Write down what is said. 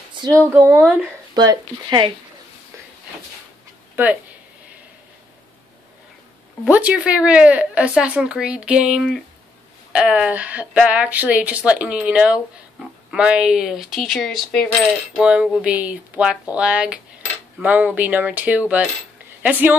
Still go on, but hey. But what's your favorite Assassin's Creed game? But actually, just letting you know, my teacher's favorite one will be Black Flag. Mine will be number 2, but that's the only.